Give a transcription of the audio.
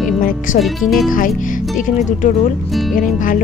মানে সরি কিনে খাই। এখানে দুটো রোল, এখানে আমি ভালো।